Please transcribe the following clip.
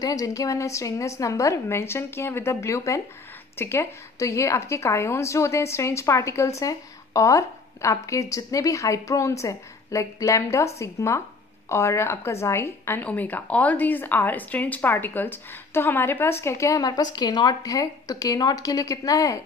हैं जिनके मैंने strangeness number mention किए हैं with the blue pen, ठीक है। तो ये आपके कायोन्स जो होते हैं स्ट्रेंज पार्टिकल्स हैं, और आपके जितने भी हाइप्रोन्स हैं like lambda, sigma और आपका xi and omega, all these are strange particles. तो हमारे पास क्या क्या है, हमारे पास के नॉट है, तो के नॉट के लिए कितना है?